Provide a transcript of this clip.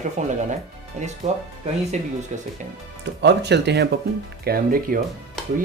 Microphone लगाना है and इसको आप कहीं से भी यूज़ कर सकते हैं। तो अब चलते हैं आप अपने कैमरे की ओर। तो ये